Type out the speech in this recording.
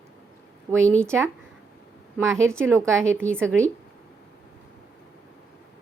वहिनीच्या माहेरची लोकं आहेत ही सगळी.